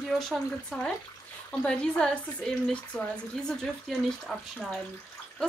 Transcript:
Video schon gezeigt. Und bei dieser ist es eben nicht so, also diese dürft ihr nicht abschneiden.